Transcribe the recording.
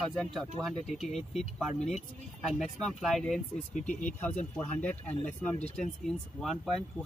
288 feet per minute, and maximum flight range is 58,400 and maximum distance is 1.2.